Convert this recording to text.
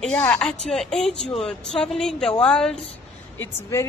Yeah, at your age, you're traveling the world. It's very